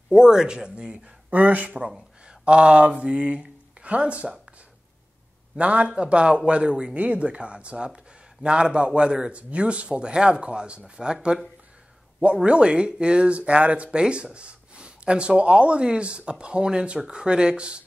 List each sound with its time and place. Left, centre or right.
0.1 s speech: centre
1.3 s speech: right
1.8 s speech: centre
2.2 s speech: right
5.6 s speech: right
11.0 s speech: centre
12.4 s speech: right